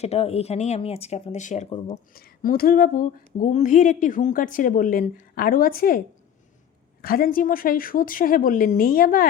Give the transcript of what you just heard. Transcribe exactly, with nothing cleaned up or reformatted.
সেটা এইখানেই আমি আজকে আপনাদের শেয়ার করব। মথুরবাবু গম্ভীর একটি হুঙ্কার ছেড়ে বললেন, আরও আছে? খাজাঞ্চি মশাই সোৎসাহে বললেন, নেই আবার।